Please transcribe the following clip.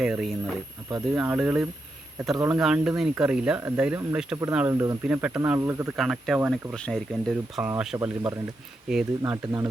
Share ചെയ്യുന്നത്. അപ്പോൾ അത് ആളുകൾ എത്രത്തോളം കാണുന്നുണ്ടെന്ന് എനിക്കറിയില്ല. എന്തായാലും നമ്മളെ ഇഷ്ടപ്പെടുന്ന ആളുകളുണ്ട്. പിന്നെ പെട്ടെന്ന് ആളുകൾക്ക് അത് കണക്റ്റ് ആവാനൊക്കെ പ്രശ്നമായിരിക്കും. എന്റെ ഒരു ഭാഷ പലരും പറഞ്ഞിട്ടുണ്ട്, ഏത് നാട്ടിൽ നിന്നാണ്.